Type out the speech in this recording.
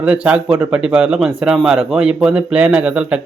Chalk போட்டு பட்டி பார்க்கறதுல கொஞ்சம் சிரமமாக இருக்கும். இப்போ வந்து பிளேனாக இருக்கிறதால டக்.